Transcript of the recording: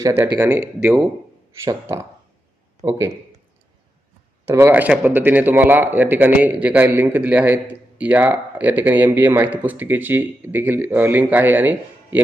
त्या ठिकाणी देऊ शकता. ओके, तर बघा, अशा पद्धतीने तुम्हाला या ठिकाणी जे काही लिंक दिले आहेत, या ठिकाणी MBA माहिती पुस्तिकेची देखील लिंक आहे आणि.